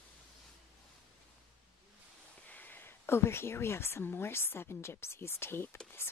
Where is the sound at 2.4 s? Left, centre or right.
Left.